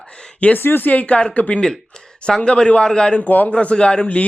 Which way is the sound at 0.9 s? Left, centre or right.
Left.